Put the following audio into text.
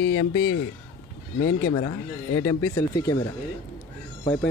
MP main camera, 8 MP selfie camera, 5.